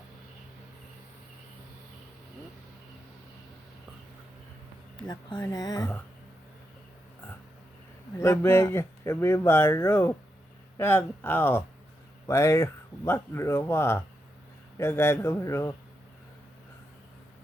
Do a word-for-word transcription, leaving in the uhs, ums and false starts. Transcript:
รักพ่อนะ มันมีจะมีบาลูกร่างเอา ไปวัดหรือว่า ยังไงก็ไม่รู้